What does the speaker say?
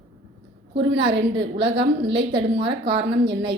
குருவினார் 2. உலகம் நிலை தடுமாற காரணம் என்ன?